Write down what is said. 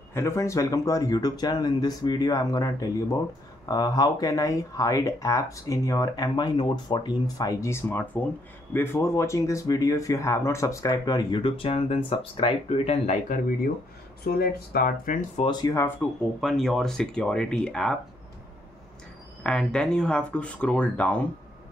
Hello friends, welcome to our YouTube channel. In this video I'm gonna tell you about how can I hide apps in your Mi Note 14 5G smartphone. Before watching this video, if you have not subscribed to our YouTube channel, then subscribe to it and like our video. So let's start friends. First you have to open your security app and then you have to scroll down.